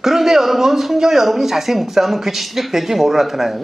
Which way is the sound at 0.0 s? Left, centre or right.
Centre.